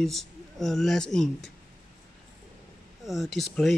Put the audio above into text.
Less ink display.